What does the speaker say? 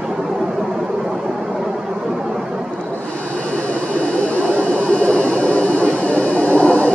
(no speech)